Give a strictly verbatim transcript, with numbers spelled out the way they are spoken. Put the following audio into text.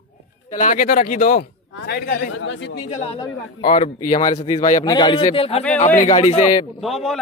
चला के तो रखी दो। साइड कर ले बस, इतनी चला लो भी बाकी। और ये हमारे सतीश भाई अपनी गाड़ी से अपनी गाड़ी से। दो बॉल।